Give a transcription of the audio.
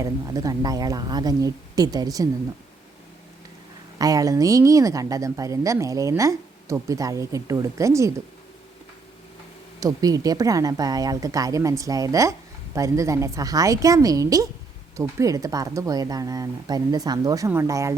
അത് കണ്ട് അയാൾ ആകെ ഞെട്ടിത്തരിച്ചു നിന്നു. അയാൾ നീങ്ങിയെന്ന് കണ്ടതും പരുന്ത് മേലേന്ന് തൊപ്പി താഴേക്ക് ഇട്ട് കൊടുക്കുകയും ചെയ്തു. തൊപ്പി കിട്ടിയപ്പോഴാണ് അയാൾക്ക് കാര്യം മനസ്സിലായത്, പരുന്ത് തന്നെ സഹായിക്കാൻ വേണ്ടി തൊപ്പിയെടുത്ത് പറന്നു പോയതാണ് എന്ന്. പരുന്ത് സന്തോഷം കൊണ്ട് അയാളുടെ